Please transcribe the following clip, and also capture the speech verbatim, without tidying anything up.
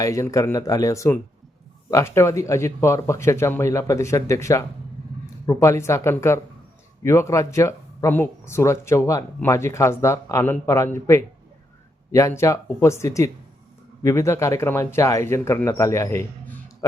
आयोजन करण्यात आले असून राष्ट्रवादी अजित पवार पक्षाच्या महिला प्रदेशाध्यक्षा रुपाली चाकणकर, युवक राज्य प्रमुख सूरज चव्हाण, माजी खासदार आनंद परांजपे यांच्या उपस्थितीत विविध कार्यक्रमांचे आयोजन करण्यात आले आहे.